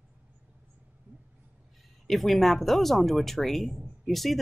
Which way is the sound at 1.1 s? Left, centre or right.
Right.